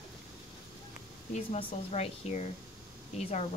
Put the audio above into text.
These muscles right here, these are